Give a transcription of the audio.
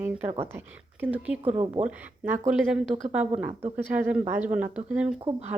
Incur কথায়। কিন্তু কী করবো বল, না করলে যে আমি তোকে পাবো না, তোকে ছাড়া যে আমি বাঁচবো না, তোকে যে আমি খুব ভালো।